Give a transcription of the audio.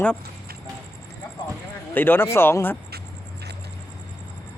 ครับ ตีโดนนับสองครับ